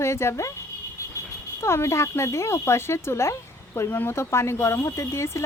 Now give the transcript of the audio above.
হয়ে যাবে। তো আমি ঢাকনা দিয়ে ওপাশে চুলায় পরিমাণ মতো পানি গরম হতে দিয়েছিলাম।